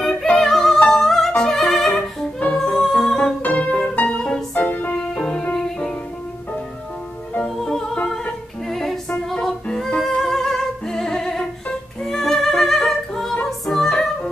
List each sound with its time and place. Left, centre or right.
0.0 s music: centre
3.4 s music: left
5.1 s music: centre
7.4 s music: centre